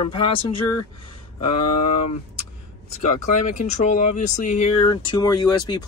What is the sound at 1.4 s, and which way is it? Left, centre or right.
Speech, left.